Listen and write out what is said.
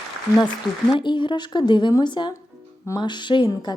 Наступна іграшка, дивимося. Машинка.